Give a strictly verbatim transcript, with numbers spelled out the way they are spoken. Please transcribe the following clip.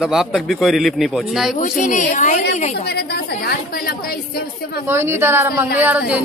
मतलब आप तक भी कोई रिलीफ नहीं पहुंची? नहीं, कुछ नहीं, आए नहीं। मेरे दस हजार रुपए लग गए इससे उससे। कोई नहीं इधर आ रहा, मंगने आ रहा।